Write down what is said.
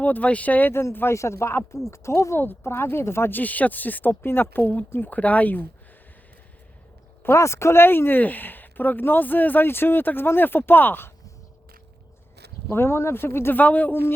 21, 22, a punktowo prawie 23 stopnie na południu kraju. Po raz kolejny prognozy zaliczyły tak zwane faux pas. Bowiem one przewidywały u mnie